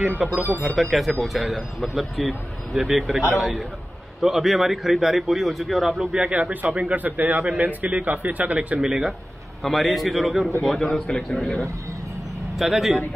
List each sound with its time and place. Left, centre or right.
0.3 s speech: right
0.7 s a man's voice: centre
6.7 s speech: centre
7.0 s speech: right
9.6 s a man's voice: centre